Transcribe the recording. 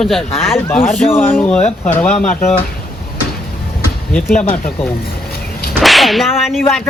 સાહેબ. હાલ બહાર પૂછ્યું. જવાનું હોય ફરવા માટે, એટલા માટે કહું. બનાવવાની વાત.